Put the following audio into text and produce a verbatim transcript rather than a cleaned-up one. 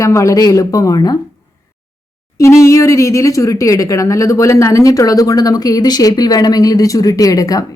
വളരെ എളുപ്പമാണ്. ഇനി ഈ ഒരു രീതിയിൽ ചുരുട്ടിയെടുക്കണം. നല്ലതുപോലെ നനഞ്ഞിട്ടുള്ളത് കൊണ്ട് നമുക്ക് ഏത് ഷേപ്പിൽ വേണമെങ്കിലും ഇത് ചുരുട്ടിയെടുക്കാം.